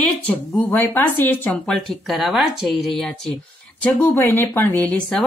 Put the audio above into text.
જગ્ગુભાઈ પાસે ચંપલ ઠીક કરાવવા જઈ રહ્યા છે. જગ્ગુભાઈને પણ વહેલી સવાર.